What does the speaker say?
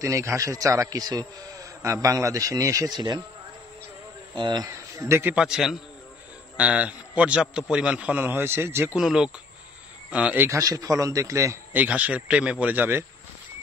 তিনি ঘাসের চারা কিছু বাংলাদেশে নিয়ে এসেছিলেন। দেখতে পাচ্ছেন পর্যাপ্ত পরিমাণ ফলন হয়েছে। যে কোনো লোক এই ঘাসের ফলন দেখলে এই ঘাসের প্রেমে পড়ে যাবে।